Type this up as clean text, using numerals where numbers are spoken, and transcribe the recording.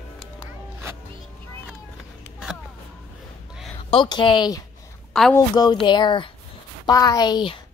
Okay, I will go there. Bye.